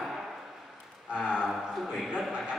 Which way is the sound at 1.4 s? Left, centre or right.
Centre.